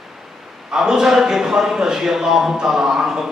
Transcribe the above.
Abu jar Ghifari রাদিয়াল্লাহু তাআলা আনহু।